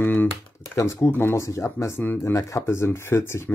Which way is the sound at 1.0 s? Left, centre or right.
Left.